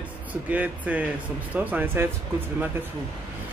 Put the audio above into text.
To get some stuff, and I decided to go to the market for.